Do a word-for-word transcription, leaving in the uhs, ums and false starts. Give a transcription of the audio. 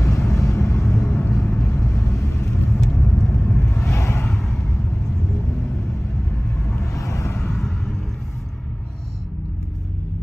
(no speech)